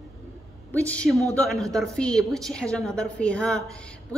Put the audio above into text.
بغيت شي موضوع نهضر فيه، بغيت شي حاجة نهضر فيها.